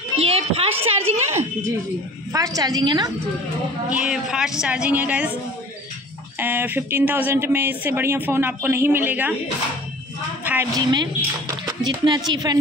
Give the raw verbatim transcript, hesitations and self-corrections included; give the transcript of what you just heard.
ये fast charging है? जी जी। Fast charging है ना? ये फास्ट चार्जिंग है guys. Fifteen thousand में इससे बढ़िया फ़ोन आपको नहीं मिलेगा फाइव जी में, जितना चीप एंड।